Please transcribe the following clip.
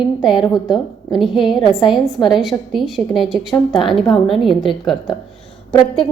तयार होतं आणि हे रसायन स्मरणशक्ती, शिकण्याची क्षमता आणि भावना नियंत्रित करतं. प्रत्येक.